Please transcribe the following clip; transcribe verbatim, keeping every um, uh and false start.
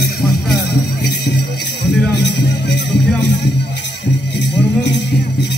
Master Khadiram Lakshmiram Murmu.